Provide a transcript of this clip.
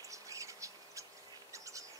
(no speech)